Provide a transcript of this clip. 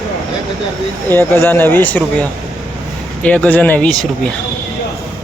1020 રૂપિયા, 1020 રૂપિયા.